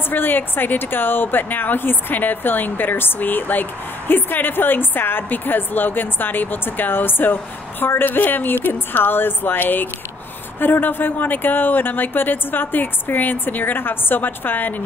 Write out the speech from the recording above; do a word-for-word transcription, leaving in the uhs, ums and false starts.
Really excited to go, but now he's kind of feeling bittersweet. Like he's kind of feeling sad because Logan's not able to go. So part of him, you can tell, is like, I don't know if I want to go. And I'm like, but it's about the experience and you're gonna have so much fun and